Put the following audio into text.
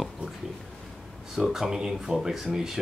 Okay. So coming in for vaccination.